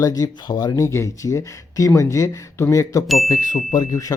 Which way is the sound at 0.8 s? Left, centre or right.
Left.